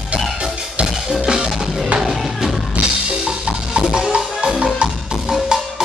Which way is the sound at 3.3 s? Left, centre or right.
Right.